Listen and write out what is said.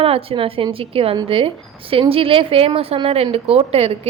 ஆச்சு நான் செஞ்சிக்கு வந்து. செஞ்சிலே ஃபேமஸான 2 கோட்டை இருக்குது.